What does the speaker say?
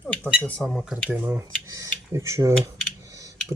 От така сама картина. Якщо я